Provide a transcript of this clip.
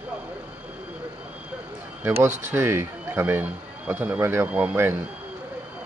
There was two coming. I don't know where the other one went.